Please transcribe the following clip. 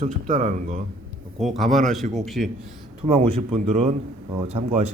춥다라는 거. 그거 감안하시고 혹시 투망 오실 분들은 참고하시.